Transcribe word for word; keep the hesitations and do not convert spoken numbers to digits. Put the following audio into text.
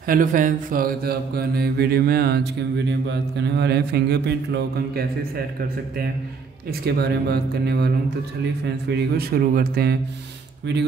Hello friends, स्वागत है आपका नए वीडियो में। आज के वीडियो में बात करने वाले हैं फिंगरप्रिंट लॉक हम कैसे सेट कर सकते हैं, इसके बारे में बात करने वाला हूं। तो चलिए फ्रेंड्स, वीडियो को शुरू करते हैं। वीडियो।